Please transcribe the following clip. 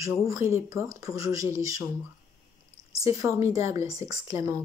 Je rouvris les portes pour jauger les chambres. C'est formidable, s'exclama en